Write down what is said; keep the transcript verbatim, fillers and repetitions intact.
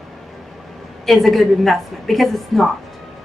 is a good investment, because it's not.